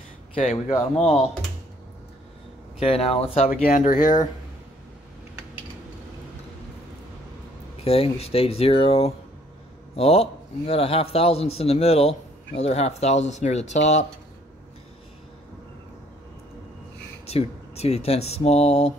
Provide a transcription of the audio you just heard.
Okay, we got them all. Okay, now let's have a gander here. Okay, we stayed zero. Oh, we got a half thousandths in the middle. Another half thousandths near the top. Two tenths small.